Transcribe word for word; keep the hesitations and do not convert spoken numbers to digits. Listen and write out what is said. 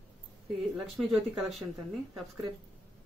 ఈ లక్ష్మీ జ్యోతి కలెక్షన్స్ అండి. సబ్స్క్రైబ్.